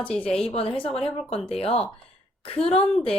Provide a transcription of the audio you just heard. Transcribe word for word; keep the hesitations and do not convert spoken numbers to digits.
이제 A번을 해석을 해볼 건데요. 그런데.